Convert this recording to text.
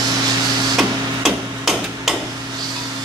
(no speech)